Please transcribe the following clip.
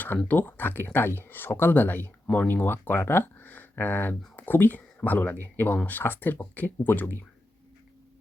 শান্ত থাকে। তাই সকালবেলায় মর্নিং ওয়াক করাটা খুবই ভালো লাগে এবং স্বাস্থ্যের পক্ষে উপযোগী।